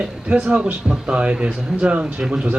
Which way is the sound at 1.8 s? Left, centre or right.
Right.